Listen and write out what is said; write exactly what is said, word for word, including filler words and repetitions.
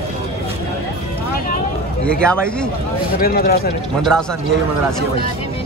ये क्या भाई जी? सफेद मद्रासन है। मद्रासन, ये भी मद्रासी है भाई।